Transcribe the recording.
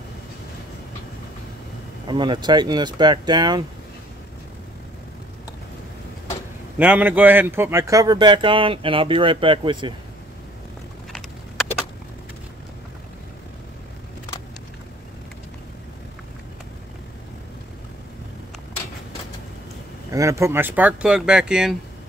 I'm going to tighten this back down. Now I'm going to go ahead and put my cover back on, and I'll be right back with you. I'm going to put my spark plug back in.